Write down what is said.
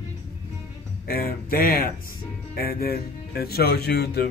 And dance, and then it shows you the